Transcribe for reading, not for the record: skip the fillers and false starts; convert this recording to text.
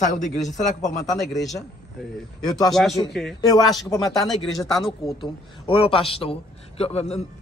Saiu da igreja. Será que o problema tá na igreja? É. Eu tô achando acha o quê? Eu acho que o problema tá na igreja, tá no culto. Ou é o pastor.